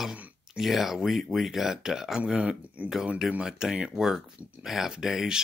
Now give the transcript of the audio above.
Yeah, we got, I'm going to go and do my thing at work half day.